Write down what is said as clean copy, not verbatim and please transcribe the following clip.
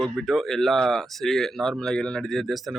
ಹೋಗ್ಬಿಟ್ಟು ಎಲ್ಲ ಸರಿ ನಾರ್ಮಲಾಗಿ ಎಲ್ಲ ನಡೀತಿದೆ ದೇವಸ್ಥಾನ.